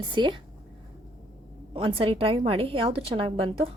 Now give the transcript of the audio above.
ಒಂದ್ಸರಿ ಟ್ರೈ ಮಾಡಿ, ಯಾವುದು ಚೆನ್ನಾಗಿ ಬಂತು.